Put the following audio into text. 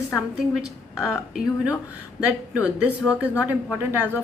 Something which you know that no, this work is not important as of.